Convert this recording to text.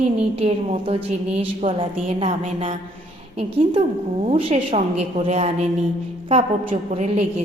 নিটের মতো জিনিস গলা দিয়ে নামে না, কিন্তু গু সে সঙ্গে করে আনেনি, কাপড় চোপড়ে লেগে।